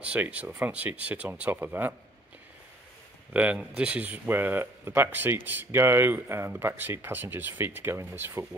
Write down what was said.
Seat. So the front seats sit on top of that. Then this is where the back seats go, and the back seat passengers' feet go in this footwell.